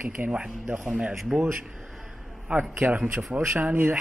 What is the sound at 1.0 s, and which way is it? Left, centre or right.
Speech, right.